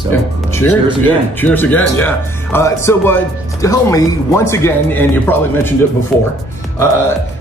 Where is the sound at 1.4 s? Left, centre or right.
Centre.